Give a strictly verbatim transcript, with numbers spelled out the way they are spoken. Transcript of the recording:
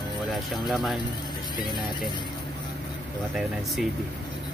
Wala siyang laman. Testingin natin. Kuha tayo ng C D.